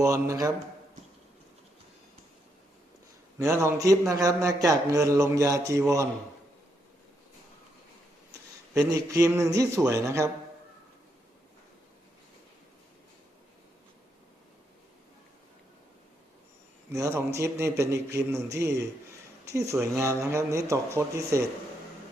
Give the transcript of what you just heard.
รนะครับ เนื้อทองทิพย์นะครับหน้ากากเงินลงยาจีวร เป็นอีกพิมพ์หนึ่งที่สวยนะครับ เนื้อทองทิพย์นี่เป็นอีกพิมพ์หนึ่งที่สวยงามนะครับ นี้ตอกโคดพิเศษ